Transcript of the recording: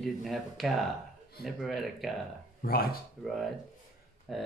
Didn't have a car, never had a car. Right. Right.